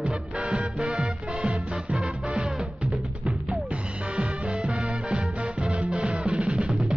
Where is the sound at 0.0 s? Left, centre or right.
Right.